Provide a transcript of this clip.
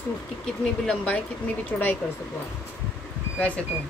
Suit की कितनी भी लंबाई कितनी भी चौड़ाई कर सको आप। वैसे तो।